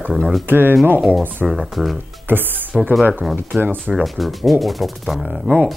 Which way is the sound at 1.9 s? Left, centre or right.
Right.